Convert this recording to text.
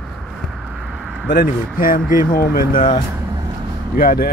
But anyway, Pam came home and you had the